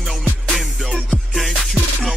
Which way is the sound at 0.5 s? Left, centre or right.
Centre.